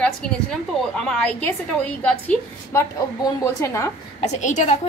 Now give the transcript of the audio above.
গাছ কিনেছিলাম, তো আমার I guess এটা ওই গাছই, বাট বোন বলছে না। আচ্ছা এইটা দেখো।